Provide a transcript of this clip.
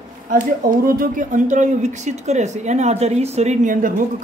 આ જે અવરોધો કે અંતરાયો વિકસિત કરે છે એના આધારે એ શરીરની અંદર રોગ.